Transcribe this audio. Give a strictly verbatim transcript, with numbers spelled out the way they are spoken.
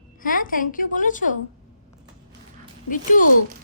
হ্যাঁ, thank you বলেছো বিট্টু।